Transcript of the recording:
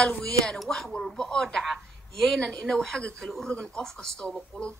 Weeyaane wax walba oo dhaca yaynan inagu xagga kale u rogin, qof kastooba qulub.